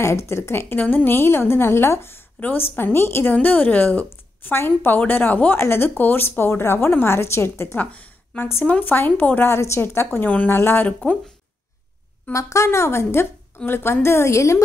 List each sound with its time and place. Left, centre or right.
0.0 s a woman's voice: left
2.4 s a woman's voice: left
3.4 s a woman's voice: left
7.7 s speech: left
8.9 s a woman's voice: left
9.5 s a woman's voice: left
9.8 s a woman's voice: left
10.9 s speech: centre
12.3 s a woman's voice: left